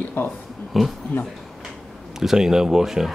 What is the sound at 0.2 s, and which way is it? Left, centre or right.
Speech, left.